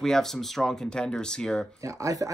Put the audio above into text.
We have some strong contenders here. Yeah, I